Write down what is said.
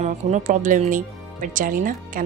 আমার কোনো প্রবলেম নেই, বাট জানি না কেন।